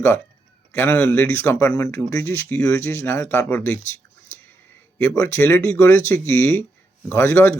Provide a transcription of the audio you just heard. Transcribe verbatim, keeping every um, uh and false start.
কর, কেন লেডিস কম্পার্টমেন্টে উঠেছিস, কী হয়েছিস না, তারপর দেখছি। এরপর ছেলেটি করেছে কি, ঘজঘজ।